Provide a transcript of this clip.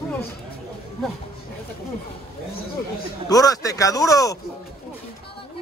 Duro, Azteca, duro.